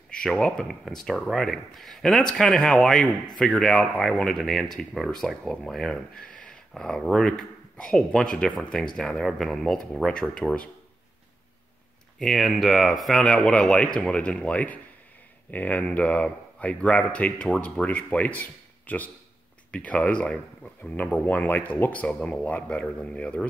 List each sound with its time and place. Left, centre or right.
0.1 s speech: centre
12.2 s speech: centre